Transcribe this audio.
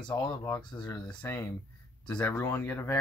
Since all the boxes are the same, does everyone get a variant?